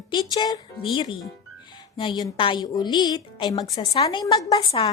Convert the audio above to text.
Teacher Riri. Ngayon tayo ulit ay magsasanay magbasa.